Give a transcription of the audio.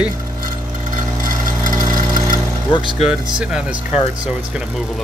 Works good. It's sitting on this cart, so it's going to move a little.